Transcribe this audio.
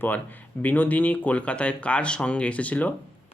পর বিনোদিনী কলকাতায় কার সঙ্গে এসেছিল?